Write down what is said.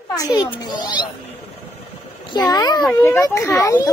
क्या है, खा।